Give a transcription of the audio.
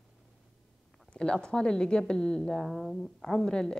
الأطفال اللي قبل عمر.